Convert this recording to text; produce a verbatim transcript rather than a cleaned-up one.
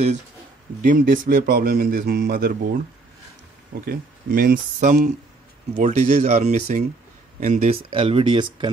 Is dim display problem in this motherboard. Okay, means some voltages are missing in this L V D S connector.